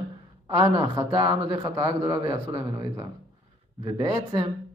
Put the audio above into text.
אנא, חטא העם הזה חטאה גדולה ויעשו להם אלוהי זהב. ובעצם,